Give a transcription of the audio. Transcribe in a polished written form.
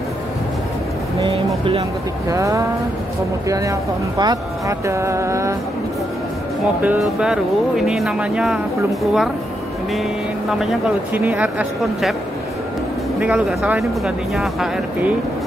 Ini mobil yang ketiga. Kemudian yang keempat ada mobil baru, ini namanya belum keluar. Ini namanya kalau sini RS Concept. Ini kalau nggak salah ini penggantinya HRV.